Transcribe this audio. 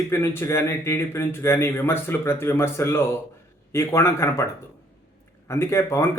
నుంచి కానీ టీడీపీ నుంచి కానీ విమర్శలు ప్రతి విమర్శల్లో ఈ కోణం కనపడదు. అందుకే పవన్